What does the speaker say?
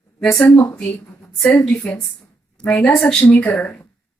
व्यसनमुक्ती, self defence, महिला सक्षमीकरण.